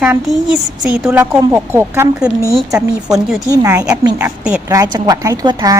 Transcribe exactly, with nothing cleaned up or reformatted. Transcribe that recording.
คารที่ ยี่สิบสี่ ตุลาคม หกสิบหก ค่ำคืนนี้จะมีฝนอยู่ที่ไหน แอดมินอัปเดตรายจังหวัดให้ทั่วไทย